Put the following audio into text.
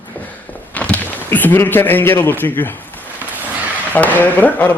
Süpürürken engel olur çünkü. Aşağıya bırak araba.